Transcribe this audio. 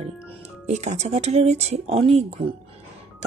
এই কাঁচা কাঁঠালে রয়েছে অনেক গুণ।